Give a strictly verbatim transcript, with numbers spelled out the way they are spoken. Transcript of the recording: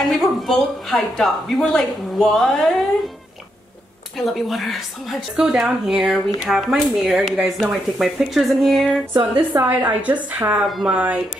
And we were both hyped up. We were like, what? I love you water so much. Let's go down here. We have my mirror. You guys know I take my pictures in here. So on this side, I just have my